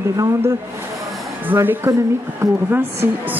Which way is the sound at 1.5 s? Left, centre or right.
Right.